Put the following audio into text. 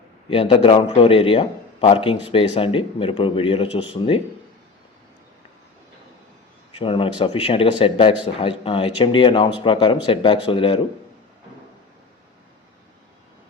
ఇదంతా ground floor area, parking space అండి. మీరు ఇప్పుడు వీడియోలో చూస్తుంది. చూడండి, మనకి సఫిషియెంట్గా set backs, HMDA norms ప్రకారం సెట్ బ్యాక్స్ వదిలారు.